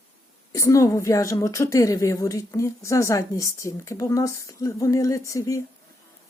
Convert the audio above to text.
І знову в'яжемо 4 виворітні за задні стінки, бо в нас вони лицеві.